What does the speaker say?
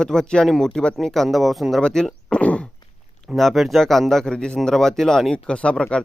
महत्त्वाची आणि मोठी बातमी कांदा भाव संदर्भातील, नाफेडच्या कांदा खरेदी संदर्भातील आणि कसा प्रकार.